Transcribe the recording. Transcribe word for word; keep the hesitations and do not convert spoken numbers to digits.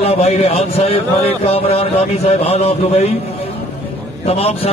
भाई रेहान साहिब, मलिक कामरान गामी साहिब, हाल of Dubai, तमाम।